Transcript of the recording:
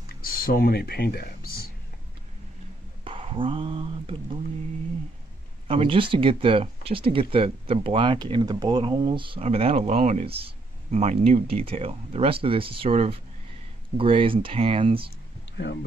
So many paint apps. Probably. I mean, just to get the black into the bullet holes. I mean, that alone is minute detail. The rest of this is sort of grays and tans. Yeah,